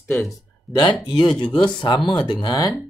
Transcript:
Dan ia juga sama dengan